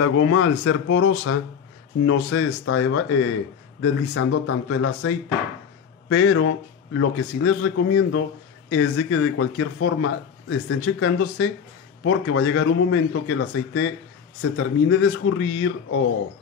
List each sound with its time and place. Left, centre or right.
0.0 s speech: left